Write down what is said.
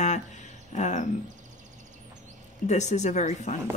That this is a very fun book.